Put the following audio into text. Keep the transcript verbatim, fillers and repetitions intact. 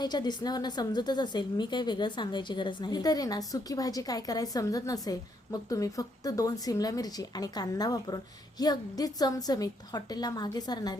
याच्या दिसण्यावरनं समजतच असेल, मी काही वेगळं सांगायची गरज नाही. तरी ना सुकी भाजी काय करायची समजत नसेल, मग तुम्ही फक्त दोन सिमला मिरची आणि कांदा वापरून ही अगदी चमचमीत हॉटेलला मागे सरणारी.